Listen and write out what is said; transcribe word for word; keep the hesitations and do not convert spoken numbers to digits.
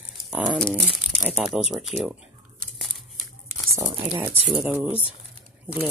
Um, I thought those were cute. So I got two of those.